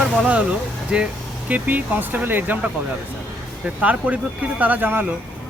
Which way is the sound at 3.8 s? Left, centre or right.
Right.